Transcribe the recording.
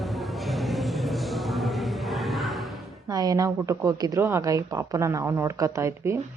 ನಾ ಏನೋ ಊಟಕ್ಕೆ ಹೋಗಿದ್ರು, ಹಾಗಾಗಿ ಪಾಪುನ ನಾವು ನೋಡ್ಕೊತಾ ಇದ್ವಿ.